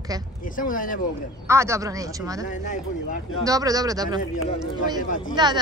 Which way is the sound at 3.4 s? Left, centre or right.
Centre.